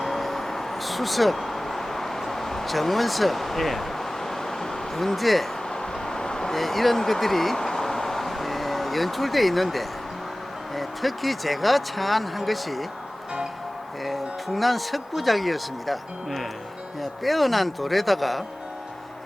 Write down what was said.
수석, 정원석, 예. 분재 이런 것들이 연출되어 있는데 특히 제가 창안한 것이 풍란 석부작이었습니다. 예. 빼어난 돌에다가